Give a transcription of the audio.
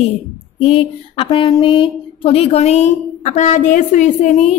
એ આપણને થોડી ઘણી આપણા દેશ વિશેની.